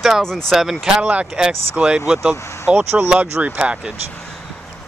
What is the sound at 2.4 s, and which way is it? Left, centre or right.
Speech, left.